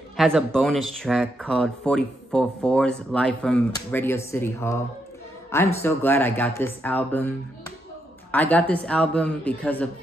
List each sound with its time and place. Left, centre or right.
0.2 s a woman's voice: centre